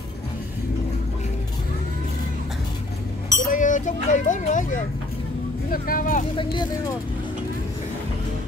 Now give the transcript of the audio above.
Cái này trông gầy bớt rồi đấy nhỉ? Là cao vào. Như thanh niên đấy rồi.